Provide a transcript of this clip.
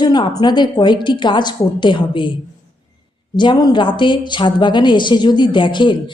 জন্য আপনাদের কয়েকটি কাজ করতে হবে। যেমন রাতে ছাদ বাগানে এসে যদি দেখেন।